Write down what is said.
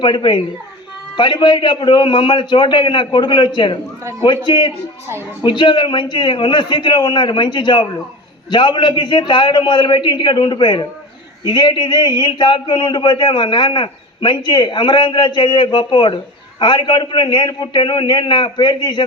పడిపోయింది. పడిపోయేటప్పుడు మమ్మల్ని చూడటానికి నా కొడుకులు వచ్చారు. వచ్చి ఉద్యోగాలు మంచి ఉన్న స్థితిలో ఉన్నారు, మంచి జాబులోకి తాగడం మొదలుపెట్టి ఇంటికాడ ఉండిపోయారు. ఇదేంటిది, వీళ్ళు తాగుకొని ఉండిపోతే మా నాన్న మంచి అమరేంద్ర చదివే గొప్పవాడు, ఆరి కడుపులో నేను పుట్టాను, నేను నా పేరు తీసే.